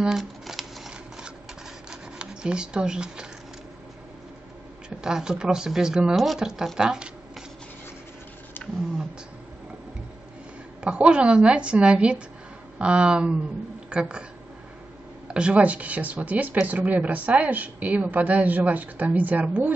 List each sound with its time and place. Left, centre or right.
0.0 s shuffling cards: centre
1.9 s zipper: centre
4.8 s a woman's voice: centre
8.6 s roaring cats: left
10.8 s a woman's voice: centre
15.2 s a woman's voice: centre